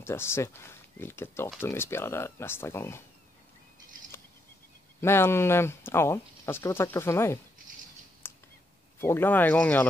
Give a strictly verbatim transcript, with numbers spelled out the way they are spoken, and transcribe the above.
Se vilket datum vi spelar där nästa gång. Men ja, jag ska väl tacka för mig. Fåglarna är igång i alla.